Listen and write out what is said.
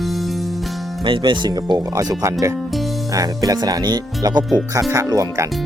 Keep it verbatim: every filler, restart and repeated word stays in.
ไม่ไม่สิงคโปร์อ้อยสุพรรณเด้อ อ่าเป็นลักษณะนี้เราก็ปลูกคะคะรวมกัน